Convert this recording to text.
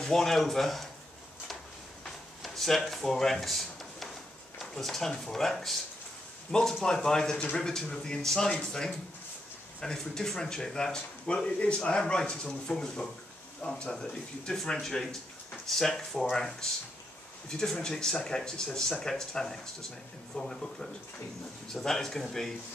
1 over sec 4x plus tan 4x multiplied by the derivative of the inside thing. And if we differentiate that, well, it is, I am right, it's on the formula book, aren't I, that if you differentiate sec 4x, if you differentiate sec x, it says sec x tan x, doesn't it, in the formula booklet? So that is going to be